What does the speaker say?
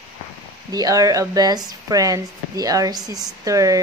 They are a best friends. They are sister.